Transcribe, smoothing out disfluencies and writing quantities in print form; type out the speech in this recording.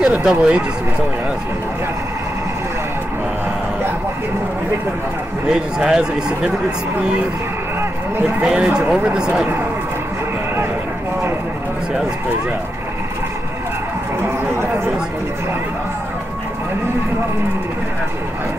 Get a double Aegis, to be totally honest with you. Aegis has a significant speed advantage over this Ike. See how this plays out.